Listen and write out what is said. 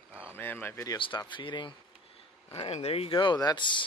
Oh man, my video stopped feeding. And there you go. That's